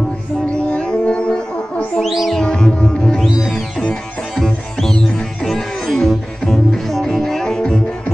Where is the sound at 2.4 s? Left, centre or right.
Centre.